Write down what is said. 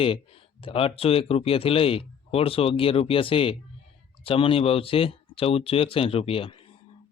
તે 801 રૂપિયાથી લઈ 1611 રૂપિયા છે. સામાન્ય ભાવ છે 1461 રૂપિયા.